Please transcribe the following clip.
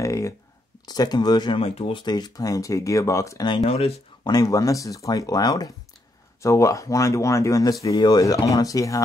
A second version of my dual stage planetary gearbox, and I noticed when I run this it's quite loud. So what I want to do in this video is I want to see how